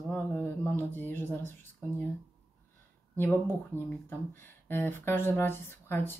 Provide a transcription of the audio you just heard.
Ale mam nadzieję, że zaraz wszystko nie babuchnie mi tam. W każdym razie, słuchajcie,